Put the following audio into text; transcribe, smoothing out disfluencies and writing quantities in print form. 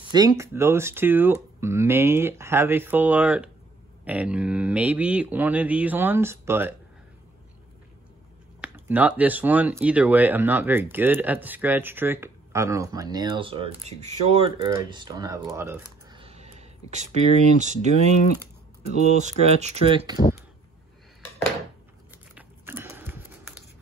Think those two may have a full art and maybe one of these ones, but not this one. Either way, I'm not very good at the scratch trick. I don't know if my nails are too short or I just don't have a lot of experience doing the little scratch trick.